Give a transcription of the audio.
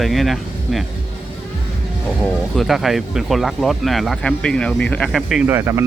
อะไรเงี้ยนะเนี่ย โอ้โห คือถ้าใครเป็นคนรักรถนะรักแคมปิ้งนะมีแคมปิ้งด้วยแต่มัน